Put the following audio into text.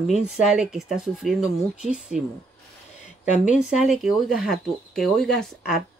También sale que estás sufriendo muchísimo. También sale que oigas a